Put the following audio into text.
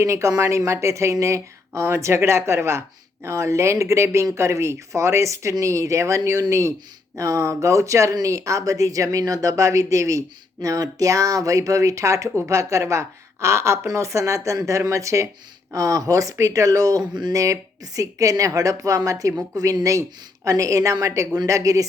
ની કમાણી માટે થઈને ઝઘડા કરવા, લેન્ડ ગ્રેબિંગ કરવી, ફોરેસ્ટની, રેવન્યુની, ગૌચરની આ બધી જમીનો દબાવી દેવી, ત્યાં વૈભવી ઠાઠ ઊભા કરવા, આ આપનો સનાતન ધર્મ છે? હોસ્પિટલોને સિક્કેને હડપવામાંથી મૂકવી નહીં અને એના માટે ગુંડાગીરી.